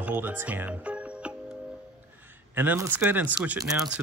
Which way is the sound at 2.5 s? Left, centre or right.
Right.